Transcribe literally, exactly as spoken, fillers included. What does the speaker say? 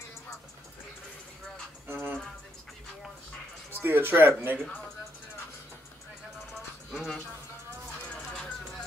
Mm-hmm. Still trapping, nigga. Mm-hmm.